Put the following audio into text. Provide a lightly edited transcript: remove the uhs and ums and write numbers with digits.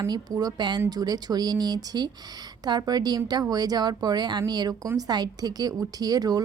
আমি পুরো প্যান জুড়ে ছড়িয়ে নিয়েছি। তারপরে ডিমটা হয়ে যাওয়ার পরে আমি এরকম সাইড থেকে উঠিয়ে রোল।